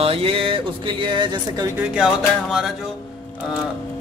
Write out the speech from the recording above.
ये उसके लिए है, जैसे कभी कभी क्या होता है, हमारा जो